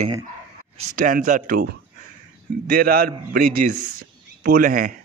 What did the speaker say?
हैं। Stanza 2। There are bridges, पुल हैं।